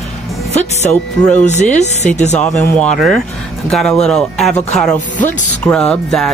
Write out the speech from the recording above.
Foot soap roses, they dissolve in water. Got a little avocado foot scrub that